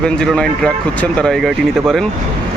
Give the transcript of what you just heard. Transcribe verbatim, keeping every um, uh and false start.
Seven zero nine truck খুঁজছেন, তারা এই গাড়িটি নিতে পারেন।